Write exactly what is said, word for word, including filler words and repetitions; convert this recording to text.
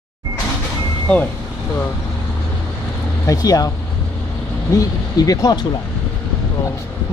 好诶，嗯，开始啊！你伊欲看出来。哦。